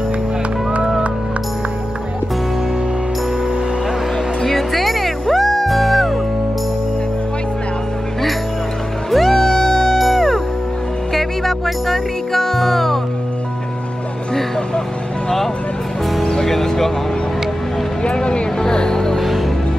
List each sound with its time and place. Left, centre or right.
4.4 s music: centre
9.1 s music: centre
9.9 s music: centre
16.4 s music: centre
18.0 s a sound: left
18.6 s music: left